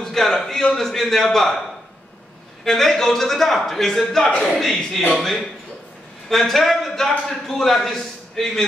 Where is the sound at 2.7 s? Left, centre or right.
Centre.